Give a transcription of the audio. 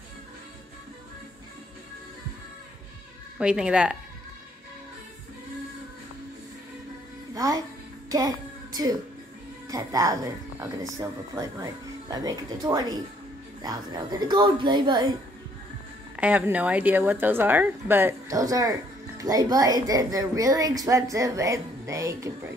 What do you think of that? If I get to 10,000, I'll get a silver play button. If I make it to 20,000, I'll get a gold play button. I have no idea what those are, but those are play buttons and they're really expensive and they can break.